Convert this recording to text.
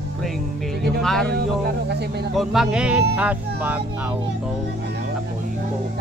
Bring milyonaryo kon manghihas mag-auto. Ako'y.